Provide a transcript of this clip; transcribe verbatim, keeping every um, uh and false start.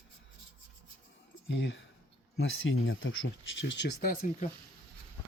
І насіння, так що чистесенька.